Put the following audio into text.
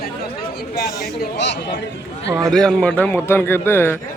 అదే అనమాట. మొత్తానికైతే.